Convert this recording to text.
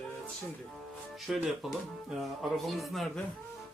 Şimdi şöyle yapalım. Arabamız nerede?